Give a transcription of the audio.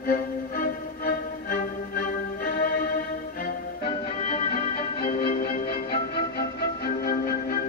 (no speech)